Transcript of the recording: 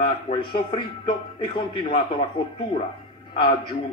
Acqua il soffritto e continuato la cottura. Ha aggiunto.